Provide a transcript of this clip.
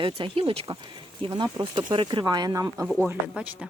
Оця гілочка, і вона просто перекриває нам в огляд, бачите?